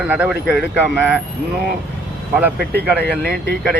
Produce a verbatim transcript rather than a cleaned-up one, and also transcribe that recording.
நடவடிக்கை எடுக்காம இன்னும் பல பெட்டி கடைகள்லையும் டீ கடை.